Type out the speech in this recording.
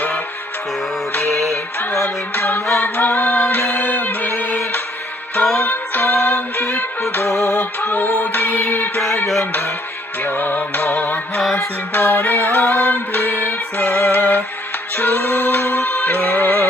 주리 나를 평강하네니 덕상 기쁘고 복이 되겠네. 영원하신 발에 안기세. 주의.